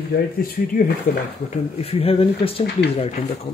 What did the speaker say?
Enjoyed this video, hit the like button. If you have any question, please write in the comments.